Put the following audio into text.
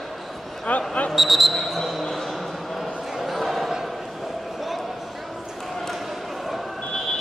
Up, up.